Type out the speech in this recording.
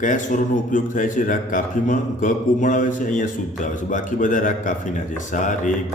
કયા સ્વરોનો ઉપયોગ થાય છે રાગ કાફીમાં? ગ કોમળ આવે છે, અહીંયા શુદ્ધ આવે છે. બાકી બધા રાગ કાફીના છે. સા, રે, ગ.